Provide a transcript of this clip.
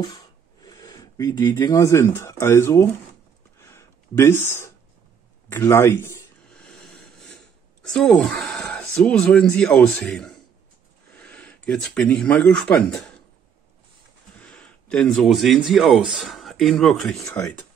Wie die Dinger sind. Also bis gleich. So, so sollen sie aussehen. Jetzt bin ich mal gespannt. Denn so sehen sie aus in Wirklichkeit.